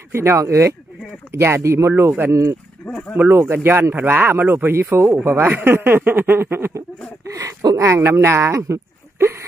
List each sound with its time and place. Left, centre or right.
0.1 s speech: right
7.2 s speech: right